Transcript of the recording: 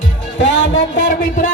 त्यानंतर मित्र.